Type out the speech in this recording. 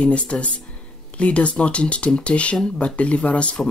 Against us. Lead us not into temptation, but deliver us from